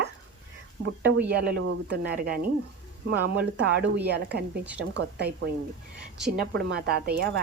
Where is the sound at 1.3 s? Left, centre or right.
Right.